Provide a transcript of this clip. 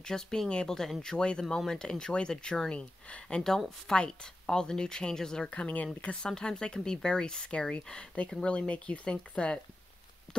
Just being able to enjoy the moment, enjoy the journey, and don't fight all the new changes that are coming in, because sometimes they can be very scary. They can really make you think that the